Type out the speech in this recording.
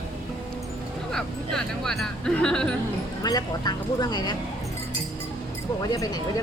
ก็แบบต่างจังหวัดอ่ะ ไม่แล้วขอตังค์เขาพูดว่าไงนะ บอกว่าจะไปไหนก็จะ